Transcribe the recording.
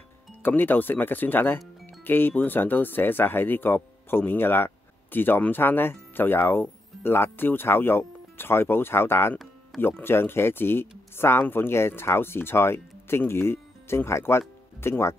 咁呢度食物嘅選擇呢，基本上都寫晒喺呢個鋪面㗎啦。自助午餐呢，就有辣椒炒肉、菜脯炒蛋、肉醬茄子、三款嘅炒時菜、蒸魚、蒸排骨、蒸滑。